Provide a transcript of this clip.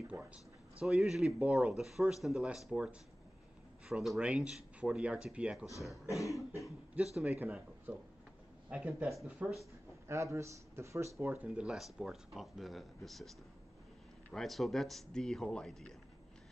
Ports. So I usually borrow the first and the last port from the range for the RTP echo server, just to make an echo. So I can test the first address, the first port, and the last port of the system, right? So that's the whole idea.